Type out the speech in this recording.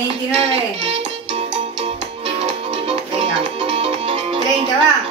29. Venga. 30, va.